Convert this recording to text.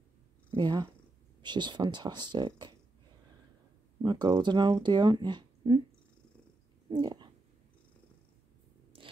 Yeah, she's fantastic. My golden oldie, aren't you? Hmm? Yeah.